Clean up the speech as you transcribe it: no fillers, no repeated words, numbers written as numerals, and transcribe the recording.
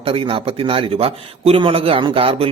44 രൂപ, കുരുമുളക് അൺഗാർബിൾഡ്.